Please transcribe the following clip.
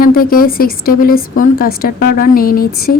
এখান থেকে 6 table spoon custard powder নিয়ে নিচ্ছি।